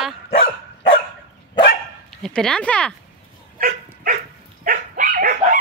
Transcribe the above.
Esperanza.